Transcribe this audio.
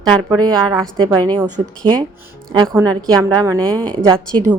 তারপরে আর আসতে পারিনি ওষুধ খেয়ে। এখন আর কি আমরা মানে যাচ্ছি।